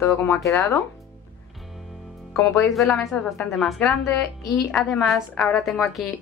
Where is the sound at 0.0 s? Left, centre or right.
Left.